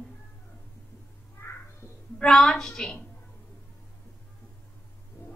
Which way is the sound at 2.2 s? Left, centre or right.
Centre.